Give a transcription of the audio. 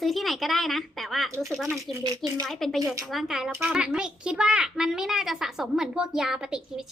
ซื้อที่ไหนก็ได้นะ แต่ว่ารู้สึกว่ามันกินดีกินไว้เป็นประโยชน์ต่อร่างกาย แล้วก็มันไม่คิดว่ามันไม่น่าจะสะสมเหมือนพวกยาปฏิชี